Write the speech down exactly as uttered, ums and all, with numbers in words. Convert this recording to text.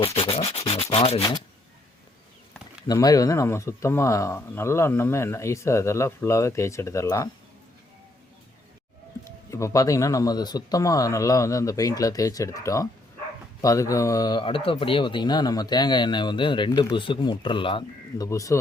போட்டுக்கிறோம். நீங்கள் பாருங்கள், இந்த மாதிரி வந்து நம்ம சுத்தமாக நல்லா இன்னுமே நைஸாக இதெல்லாம் ஃபுல்லாகவே தேய்ச்சி எடுத்துடலாம். இப்போ பார்த்திங்கன்னா நம்ம அதை சுத்தமாக நல்லா வந்து அந்த பெயிண்டில் தேய்ச்சி எடுத்துட்டோம். இப்போ அதுக்கு அடுத்தபடியாக பார்த்திங்கன்னா நம்ம தேங்காய் எண்ணெய் வந்து ரெண்டு புஷ்ஷுக்கும் விட்டுறலாம். இந்த புஷ்ஷு.